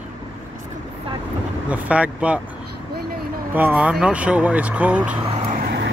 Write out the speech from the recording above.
It's called the Fag Butt. The Fag Butt. Wait, no, you know But I'm not sure what it's called.